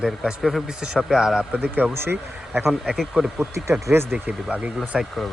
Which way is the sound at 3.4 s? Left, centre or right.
Right.